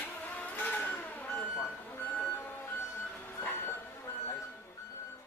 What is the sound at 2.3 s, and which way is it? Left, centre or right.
Music, left.